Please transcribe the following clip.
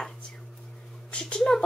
Przyczyną